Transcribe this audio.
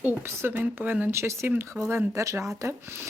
Упс, він повинен ще 7 хвилин держати.